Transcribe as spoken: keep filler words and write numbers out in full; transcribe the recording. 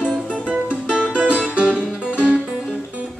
(no speech)